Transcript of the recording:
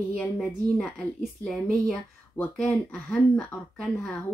هي المدينة الإسلامية، وكان أهم أركانها هو.